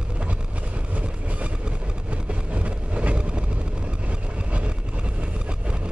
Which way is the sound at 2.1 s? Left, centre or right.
Right.